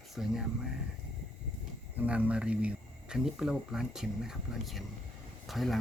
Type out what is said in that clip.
สวยงามมาก นานๆมารีวิว คันนี้เป็นระบบลานเข็นนะครับลานเข็น ถอยหลัง